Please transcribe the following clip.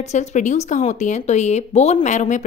Sales produce कहाँ होती हैं? तो ये बोन मैरो में।